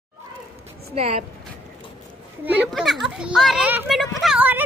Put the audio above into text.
Snap. मैंने पता orange, मैंने पता।